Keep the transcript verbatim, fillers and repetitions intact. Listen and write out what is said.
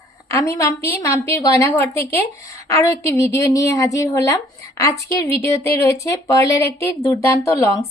আমি মাম্পি, মাম্পির গয়নাঘর থেকে আরও একটি ভিডিও নিয়ে হাজির হলাম। আজকের ভিডিওতে রয়েছে পার্লের একটি দুর্দান্ত লং।